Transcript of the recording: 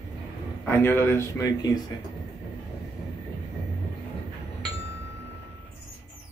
Año 2015.